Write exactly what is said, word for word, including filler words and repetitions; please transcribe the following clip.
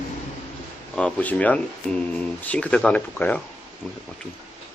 어, 보시면 음, 싱크대도 안에 볼까요? 뭐, 좀.